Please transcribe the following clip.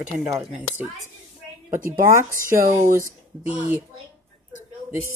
For $10 in the United States. But the box shows this.